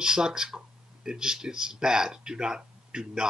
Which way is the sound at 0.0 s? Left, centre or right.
Centre.